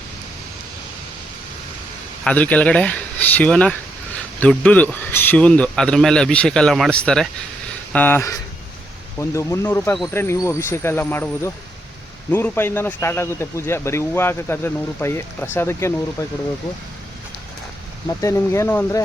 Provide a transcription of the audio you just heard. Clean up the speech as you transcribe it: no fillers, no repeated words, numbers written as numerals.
ಅದ್ರ ಕೆಳಗಡೆ ಶಿವನ ದೊಡ್ಡದು ಶಿವಂದು, ಅದ್ರ ಮೇಲೆ ಅಭಿಷೇಕ ಎಲ್ಲ ಮಾಡಿಸ್ತಾರೆ. ಒಂದು 300 ರೂಪಾಯಿ ಕೊಟ್ಟರೆ ನೀವು ಅಭಿಷೇಕ ಎಲ್ಲ ಮಾಡ್ಬೋದು. 100 ರೂಪಾಯಿಂದನೂ ಸ್ಟಾರ್ಟ್ ಆಗುತ್ತೆ ಪೂಜೆ. ಬರೀ ಹೂವು ಹಾಕೋಕ್ಕಾದರೆ 100 ರೂಪಾಯಿ, ಪ್ರಸಾದಕ್ಕೆ 100 ರೂಪಾಯಿ ಕೊಡಬೇಕು. ಮತ್ತು ನಿಮಗೇನು ಅಂದರೆ.